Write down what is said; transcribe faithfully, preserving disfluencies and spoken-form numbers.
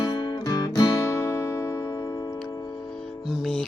มี